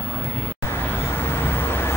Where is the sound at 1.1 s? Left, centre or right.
Left.